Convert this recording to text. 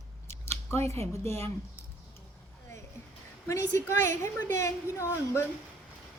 ก้อยไข่มดแดง มื้อนี้สิก้อยไข่มดแดงพี่น้องเบิ่ง